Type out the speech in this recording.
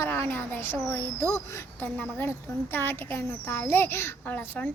ರಾಣಿಯಾದ ಯಶೋಧೆಯು ತನ್ನ ಮಗನ ತುಂಟಾಟಿಕೆಯನ್ನು ತಾಳದೆ ಅವಳ ಸೊಂಟ.